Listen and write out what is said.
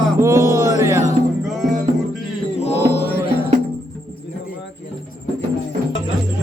Morya. Mangalmurti.